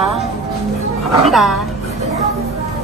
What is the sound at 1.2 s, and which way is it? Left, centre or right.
Speech, centre.